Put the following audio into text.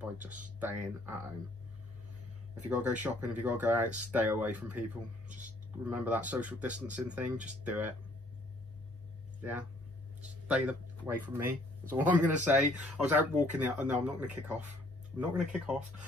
By just staying at home. If you got to go shopping, if you got to go out, stay away from people. Just remember that social distancing thing, just do it. Yeah, stay away from me. That's all I'm going to say. I was out walking the, no, I'm not going to kick off. I'm not going to kick off.